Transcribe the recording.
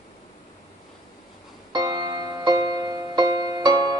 (no speech)